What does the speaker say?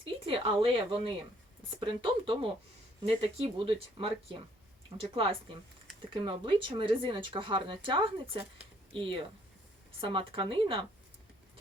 Світлі, але вони з принтом, тому не такі будуть марки. Отже, класні такими обличчями, резиночка гарно тягнеться і сама тканина.